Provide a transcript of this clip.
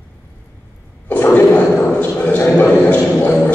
But forgive my impertinence, but has anybody asked you why you